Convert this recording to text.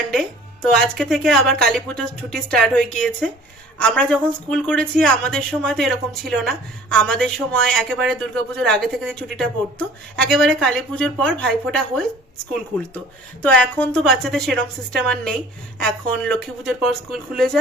তো আজকে থেকে আবার কালী পুজোর ছুটি স্টার্ট হয়ে গিয়েছে। আমরা যখন স্কুল করেছি আমাদের সময় তো এরকম ছিল না। আমাদের সময় একেবারে দুর্গাপুজোর আগে থেকে যে ছুটিটা পড়তো, একেবারে কালী পুজোর পর ভাইফোঁটা হয়ে স্কুল খুলতো। তো এখন তো বাচ্চাদের সেরকম সিস্টেম আর নেই। এখন লক্ষ্মী পুজোর পর স্কুল খুলে যায়।